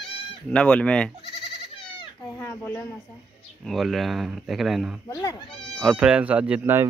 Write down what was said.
ना बोल में। हाँ बोलो मौसा। बोल रहे हैं, देख रहे हैं ना। बोल रहे। और फ्रेंड्स आज जितना।